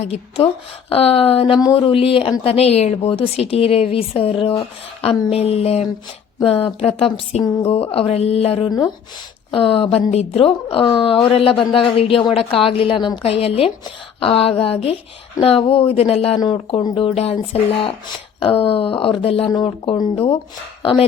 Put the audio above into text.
ಆಗಿತ್ತು. ನಮ್ಮೂರು ಹುಲಿ ಅಂತಲೇ ಹೇಳ್ಬೋದು. ಸಿಟಿ ರವಿ ಸರ್, ಆಮೇಲೆ ಪ್ರತಾಪ್ ಸಿಂಗು ಅವರೆಲ್ಲರೂ ಬಂದಿದ್ದರು. ಅವರೆಲ್ಲ ಬಂದಾಗ ವೀಡಿಯೋ ಮಾಡೋಕ್ಕಾಗಲಿಲ್ಲ ನಮ್ಮ ಕೈಯಲ್ಲಿ. ಹಾಗಾಗಿ ನಾವು ಇದನ್ನೆಲ್ಲ ನೋಡಿಕೊಂಡು, ಡ್ಯಾನ್ಸ್ ಎಲ್ಲ ಅವ್ರದ್ದೆಲ್ಲ ನೋಡಿಕೊಂಡು ಆಮೇಲೆ.